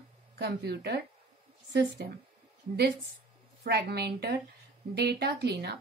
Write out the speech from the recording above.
Computer system. Disk fragmenter, data cleanup.